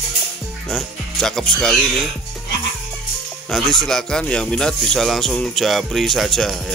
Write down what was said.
Nah, cakep sekali ini. Nanti silakan yang minat bisa langsung japri saja.